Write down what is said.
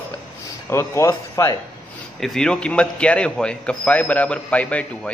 હવે cos phi એ zero કિંમત ક્યારે હોય? કે ફાઈ બરાબર pi by two હોય.